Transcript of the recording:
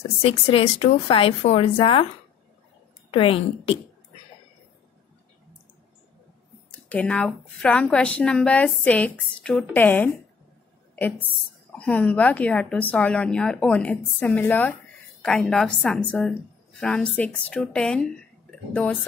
So 6 raised to 5 4s are 20. Okay, now from question number 6 to 10, it's homework. You have to solve on your own. It's similar kind of sum. So from 6 to 10, those